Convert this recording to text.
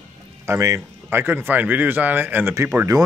I mean, I couldn't find videos on it, and the people are doing